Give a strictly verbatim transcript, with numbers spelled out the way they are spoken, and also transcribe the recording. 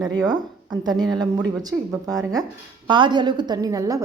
நிறைய அந்த தண்ணி நல்லா மூடி வச்சு இப்போ பாருங்கள், பாதி அளவுக்கு தண்ணி நல்லா.